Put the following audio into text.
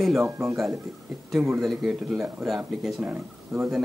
ഈ ലോക്ക്ഡൗൺ കാലത്ത് ഏറ്റവും കൂടുതൽ കേട്ടിട്ടുള്ള ഒരു ആപ്ലിക്കേഷനാണ്. അതുപോലെ തന്നെ.